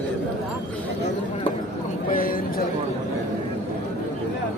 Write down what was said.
35 నిమిషాలు.